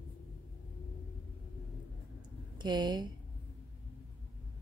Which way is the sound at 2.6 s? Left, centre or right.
Centre.